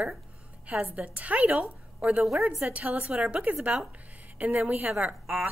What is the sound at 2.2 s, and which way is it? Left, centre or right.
Speech, centre.